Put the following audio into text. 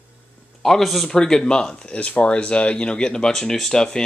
August was a pretty good month as far as you know, getting a bunch of new stuff in.